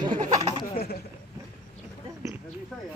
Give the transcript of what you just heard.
Nggak bisa ya.